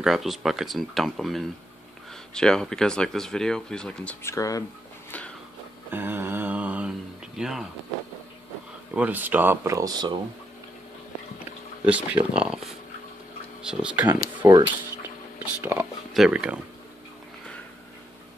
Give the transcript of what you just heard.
Grab those buckets and dump them in. So yeah, I hope you guys like this video. Please like and subscribe. And yeah, it would have stopped, but also this peeled off, so it's kind of forced to stop. There we go.